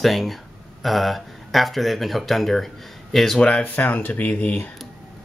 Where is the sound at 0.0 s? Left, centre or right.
Centre.